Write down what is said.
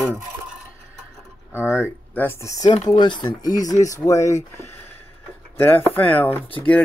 Alright, that's the simplest and easiest way that I found to get a